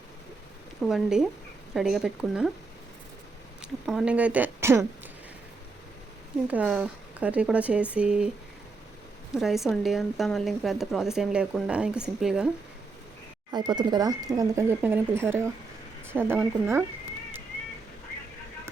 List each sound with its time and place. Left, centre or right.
0.9 s speech: centre
3.6 s speech: centre
6.5 s speech: centre
9.3 s speech: centre
13.5 s speech: centre